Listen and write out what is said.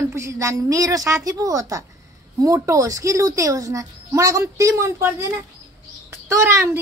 Pussy जाने मेरो साथी पो हो त। मोटो होस् कि लुते होस् न, मलाई कम्ती मन पर्दैन। कस्तो राम्रो।